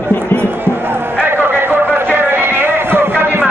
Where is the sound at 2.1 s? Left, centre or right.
Right.